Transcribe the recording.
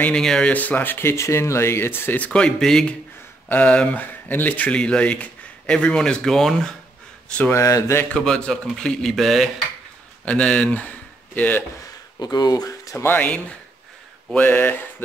Dining area slash kitchen, like it's quite big, and literally like everyone is gone, so their cupboards are completely bare. And then yeah, we'll go to mine where